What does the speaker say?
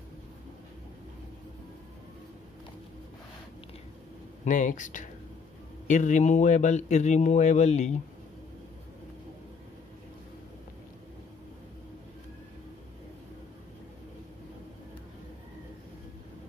Next, irremovable, irremovably.